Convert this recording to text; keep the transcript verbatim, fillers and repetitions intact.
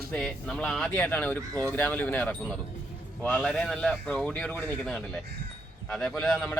നമ്മൾ ആദ്യമായിട്ടാണ് ഒരു പ്രോഗ്രാമിൽ ഇവനെ ഇറക്കുന്നത്. വളരെ നല്ല പ്രൗഢിയോട് കൂടി നിൽക്കുന്നത് കണ്ടില്ലേ? അതേപോലെ നമ്മുടെ.